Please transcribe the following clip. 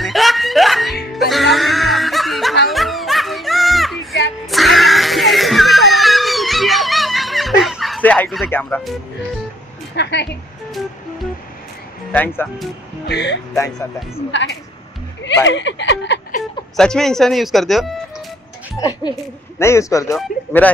Say hi to the camera. Thanks, हाँ. Thanks, हाँ, thanks. Bye. Bye. सच में Insta नहीं यूज करते हो? नहीं यूज करते हो? मेरा।